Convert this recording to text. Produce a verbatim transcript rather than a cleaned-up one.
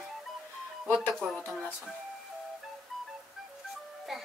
Вот такой вот у нас он.